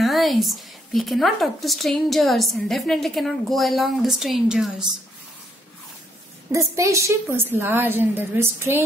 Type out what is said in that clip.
Nice. We cannot talk to strangers and definitely cannot go along the strangers. The spaceship was large and there were strange